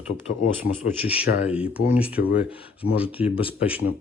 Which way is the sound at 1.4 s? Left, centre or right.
Centre.